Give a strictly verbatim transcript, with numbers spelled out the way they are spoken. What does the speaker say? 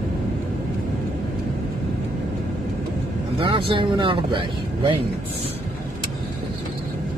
En daar zijn we naar op weg. Wijns.